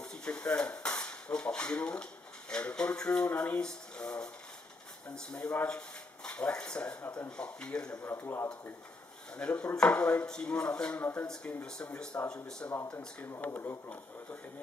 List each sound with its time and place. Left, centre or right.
0.0 s a sound: centre
2.5 s chopping: centre
3.3 s speech: left
3.6 s a sound: centre
5.1 s chopping: centre
5.7 s speech: centre
7.2 s chopping: centre
8.2 s speech: left
9.4 s chopping: centre
11.0 s speech: left
11.2 s chopping: centre
13.4 s speech: left